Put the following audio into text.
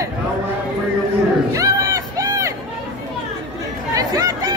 Bell lap for your leaders. Go Aspen!